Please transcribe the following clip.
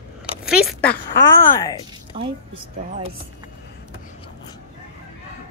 Fiesta Heart. Ay, Fiesta Hearts.